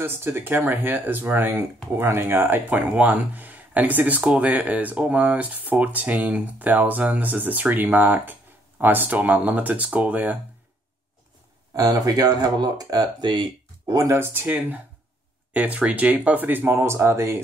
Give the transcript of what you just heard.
This to the camera here is running 8.1, and you can see the score there is almost 14,000. This is the 3DMark IceStorm Unlimited score there. And if we go and have a look at the Windows 10 Air 3G, both of these models are the